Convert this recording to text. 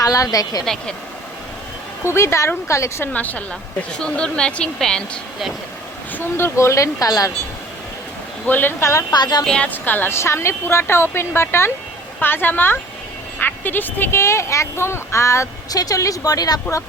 Colour দেখেন দেখেন, খুবই দারুণ কালেকশন মাশাআল্লাহ। সুন্দর ম্যাচিং প্যান্ট দেখেন, সুন্দর golden colour, golden colour পাজামা, পেঁয়াজ কালার, সামনে পুরাটা ওপেন বাটন, পাজামা 38 থেকে একদম 46 বডির আপুরা।